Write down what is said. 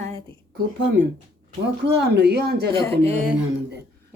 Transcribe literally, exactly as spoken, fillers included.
급하면 와, 그 안에 이 앉아라고 내가 해놨는데.